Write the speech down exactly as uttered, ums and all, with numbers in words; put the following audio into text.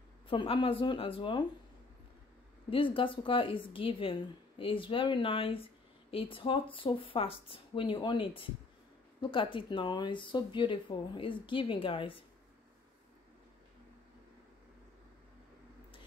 From Amazon as well. This gas cooker is giving. It's very nice. It's hot so fast when you on it. Look at it now. It's so beautiful. It's giving, guys.